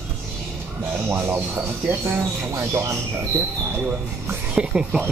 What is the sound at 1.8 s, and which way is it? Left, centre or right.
Speech, right.